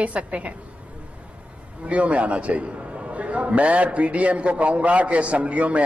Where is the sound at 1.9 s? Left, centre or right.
Right.